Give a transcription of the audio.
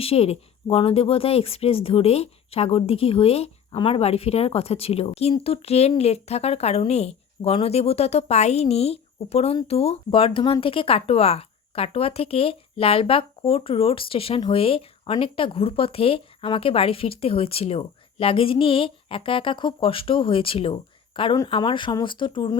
Ganadevata express ধরে সাগরদিঘি হয়ে আমার বাড়ি ফেরার কথা ছিল, কিন্তু ট্রেন লেট থাকার কারণে গণদেবতা তো পাইনি, উপরন্তু বর্ধমান থেকে কাটোয়া, কাটোয়া থেকে লালবাগ court road station হয়ে অনেকটা ঘুরপথে আমাকে বাড়ি ফিরতে হয়েছিল। লাগেজ নিয়ে একা একা খুব কষ্টও হয়েছিল, কারণ আমার সমস্ত ট্যুর।